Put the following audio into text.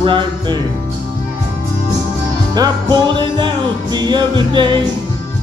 Right thing. I pulled it out the other day.